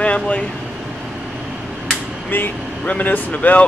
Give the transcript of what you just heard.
Family. Meat reminiscent of elk.